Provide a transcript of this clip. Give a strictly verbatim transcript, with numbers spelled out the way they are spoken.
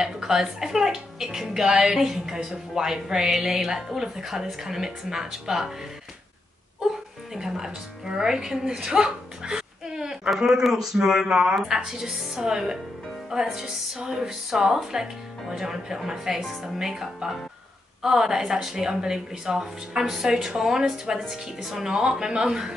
Because I feel like it can go, anything goes with white really, like all of the colours kind of mix and match, but oh, I think I might have just broken the top. Mm. I feel like a little snowman. It's actually just so, oh, it's just so soft. Like, oh, I don't want to put it on my face because I have makeup, but oh, that is actually unbelievably soft. I'm so torn as to whether to keep this or not. My mum